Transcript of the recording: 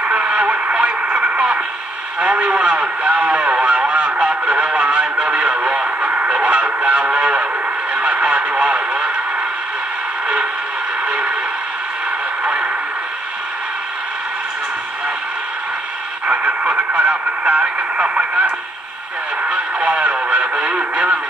West Point took us off? Only when I was down low. When I went on top of the hill on 9W, I lost them. But when I was down low, I was in my parking lot at work. West Point. I just supposed to cut out the static and stuff like that? Yeah, it's very quiet over there, but he was giving me